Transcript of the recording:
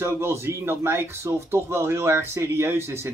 Ook wel zien dat Microsoft toch wel heel erg serieus is in